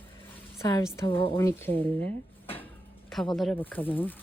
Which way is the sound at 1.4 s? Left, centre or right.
Centre.